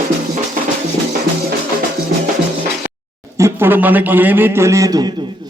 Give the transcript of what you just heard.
ఇప్పుడు మనకి ఏమీ తెలియదు.